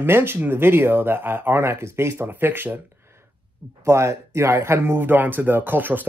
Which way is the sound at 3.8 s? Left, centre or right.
Right.